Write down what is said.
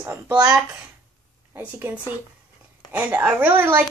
Black, as you can see. And I really like